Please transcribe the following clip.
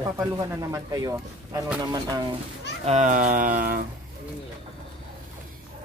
Papaluhan na naman kayo. Ano naman ang